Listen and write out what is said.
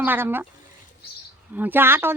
અમારા જ્યાં આટો.